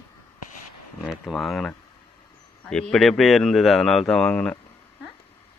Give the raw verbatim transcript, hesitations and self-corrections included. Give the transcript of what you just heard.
நேற்று வாங்கினேன். எப்படி எப்படி இருந்தது, அதனால தான் வாங்கினேன்.